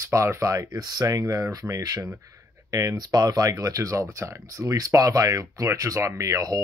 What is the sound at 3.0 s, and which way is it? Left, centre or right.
Speech, right.